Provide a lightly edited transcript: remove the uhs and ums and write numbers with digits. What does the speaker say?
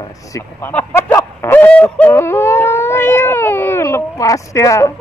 Asik. Ayo, lepas ya.